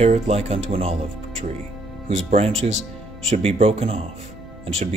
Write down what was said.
Like unto an olive tree, whose branches should be broken off, and should be.